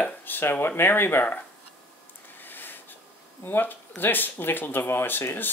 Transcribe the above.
So what Maryborough? What this little device is,